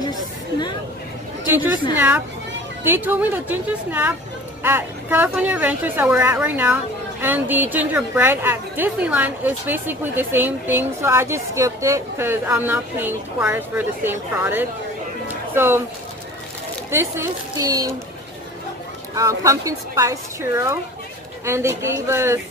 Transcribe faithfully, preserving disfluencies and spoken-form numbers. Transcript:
Snap? Ginger Snap. They told me that Ginger Snap at California Adventures that we're at right now and the gingerbread at Disneyland is basically the same thing, so I just skipped it because I'm not paying twice for the same product. So this is the um, pumpkin spice churro, and they gave us